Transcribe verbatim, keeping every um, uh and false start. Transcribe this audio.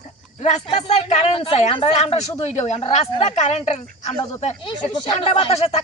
রাস্তা চাই, কারেন্ট চাই, আমরা আমরা শুধু এইটাই, আমরা রাস্তা কারেন্টের, আমরা যাতে একটু ঠান্ডা বাতাসে।